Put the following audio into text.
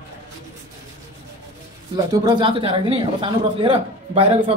ल त्यो ब्रस जहाँ छ त्यहाँ राखिदिने। अब सानो ब्रस लिएर बाहिरको।